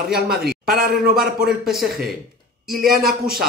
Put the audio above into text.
Real Madrid para renovar por el PSG y le han acusado.